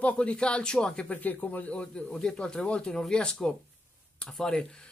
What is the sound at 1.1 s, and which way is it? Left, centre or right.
Speech, left.